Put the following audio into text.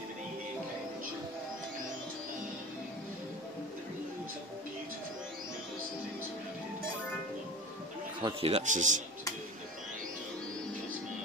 Crikey, that's as